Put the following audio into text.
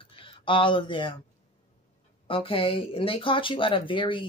All of them. Okay? And they caught you at a very